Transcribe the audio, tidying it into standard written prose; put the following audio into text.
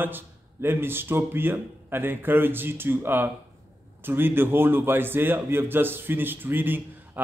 Let me stop here and encourage you to read the whole of Isaiah. We have just finished reading.